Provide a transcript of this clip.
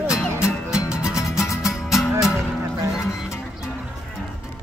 Or they didn't have rice.